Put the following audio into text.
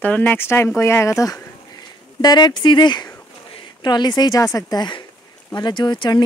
तो next time कोई आएगा तो डायरेक्ट सीधे ट्रॉली से ही जा सकता है, मतलब जो चढ़नी।